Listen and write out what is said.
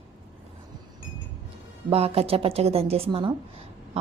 బాగా కచ్చపచ్చగా దంచేసి మనం.